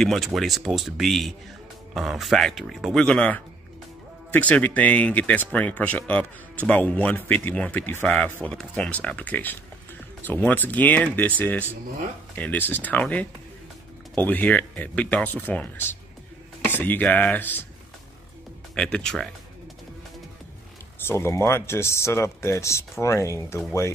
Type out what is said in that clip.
Much where they're supposed to be factory. But we're gonna fix everything, get that spring pressure up to about 150, 155 for the performance application. So once again, this is Lamont, and this is Tony over here at Big Dawgz Performance. See you guys at the track. So Lamont just set up that spring the way